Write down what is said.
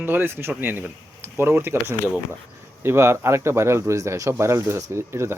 হলে স্ক্রিনশট নিয়ে নেবেন। পরবর্তী কালেকশন যাবো আমরা। এবার আরেকটা ভাইরাল ড্রেস দেখাই, সব ভাইরাল ড্রেস আজকে। এটা।